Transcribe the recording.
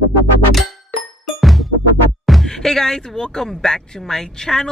Hey guys, welcome back to my channel.